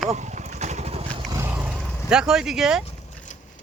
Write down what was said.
দেখো এইদিকে।